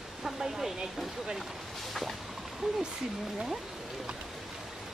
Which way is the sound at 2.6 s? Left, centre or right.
Centre.